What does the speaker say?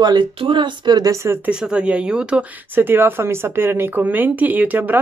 Lettura, spero di esserti stata di aiuto. Se ti va fammi sapere nei commenti, io ti abbraccio.